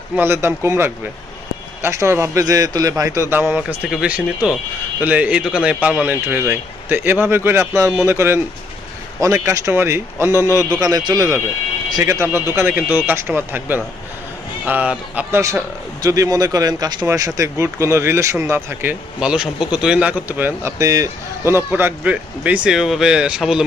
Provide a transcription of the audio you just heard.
মালের দাম কম রাখবে। কাস্টমার ভাববে যে তাহলে ভাই তো দাম আমার কাছ থেকে বেশি নিত, তাহলে এই দোকানে পার্মানেন্ট হয়ে যায়। তো এভাবে করে আপনার মনে করেন অনেক কাস্টমারই অন্য অন্য দোকানে চলে যাবে, সেক্ষেত্রে আপনার দোকানে কিন্তু কাস্টমার থাকবে না। আর আপনার যদি মনে করেন কাস্টমারের সাথে গুড কোনো রিলেশন না থাকে, ভালো সম্পর্ক তৈরি না করতে পারেন, আপনি কোনো প্রোডাক্ট বেশি ওইভাবে স্বাবলম্বী।